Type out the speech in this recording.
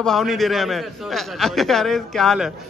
भाव नहीं दे रहे हमें। अरे क्या हाल है?